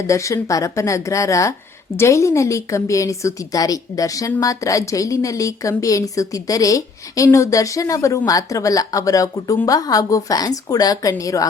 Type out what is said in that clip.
ದರ್ಶನ್ ಪರಪ್ಪನ ಅಗ್ರಹಾರ ಜೈಲಿನಲ್ಲಿ ಕಂಬಿ ಎಣಿಸುತ್ತಿದ್ದಾರೆ. ದರ್ಶನ್ ಮಾತ್ರ ಜೈಲಿನಲ್ಲಿ ಕಂಬಿ ಎಣಿಸುತ್ತಿದ್ದರೆ, ಇನ್ನು ದರ್ಶನ್ ಅವರು ಮಾತ್ರವಲ್ಲ, ಅವರ ಕುಟುಂಬ ಹಾಗೂ ಫ್ಯಾನ್ಸ್ ಕೂಡ ಕಣ್ಣೀರು.